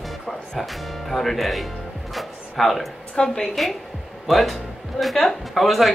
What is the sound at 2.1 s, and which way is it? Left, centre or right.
Music, centre.